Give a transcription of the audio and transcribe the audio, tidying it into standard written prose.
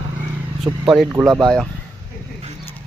Super hit ગુલાબ આવ્યો.